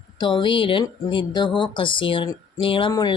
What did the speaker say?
ത്വീലുൻ ളിദ്ദുഹു ഖസീറുൻ. നീളമുള്ള.